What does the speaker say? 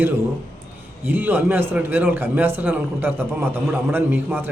మీరు ఇల్లు అమ్మేస్తారంటే వేరే వాళ్ళకి అమ్మేస్తారని అనుకుంటారు తప్ప మా తమ్ముడు అమ్మడానికి మీకు మాత్రం.